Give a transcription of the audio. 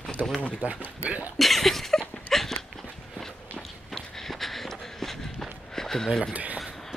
Te voy a vomitar. Te adelante.